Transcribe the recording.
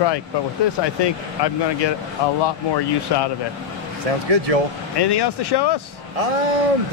But with this, I think I'm going to get a lot more use out of it. Sounds good, Joel. Anything else to show us?